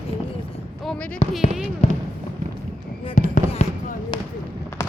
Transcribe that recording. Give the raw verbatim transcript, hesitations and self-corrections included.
โอ้ไม่ได้ทิ้ง